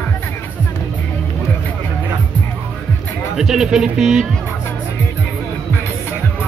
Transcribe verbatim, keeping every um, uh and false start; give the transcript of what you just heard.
Échale, Felipín.